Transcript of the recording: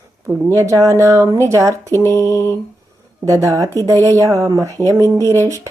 పుణ్యజానాం నిజార్థినే దదాతి దయయా మహ్యమిందిరేష్ట.